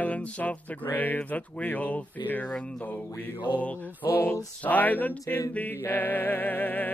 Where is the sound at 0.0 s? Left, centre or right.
Left.